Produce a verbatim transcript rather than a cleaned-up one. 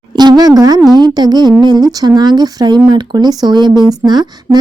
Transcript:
ಇವಾಗ ನೀಟಾಗಿ ಎಣ್ಣೆಯಲ್ಲಿ ಚೆನ್ನಾಗಿ ಫ್ರೈ ಮಾಡ್ಕೊಳ್ಳಿ ಸೋಯಾಬೀನ್ಸ್ನ.